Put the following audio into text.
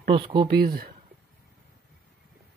Proctoscope is.